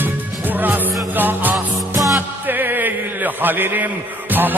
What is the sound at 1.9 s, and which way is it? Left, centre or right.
Music, right.